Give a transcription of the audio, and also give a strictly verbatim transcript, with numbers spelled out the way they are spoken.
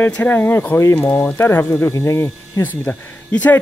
차량을 거의 뭐 따라잡을 정도로 굉장히 힘있습니다. 이 차의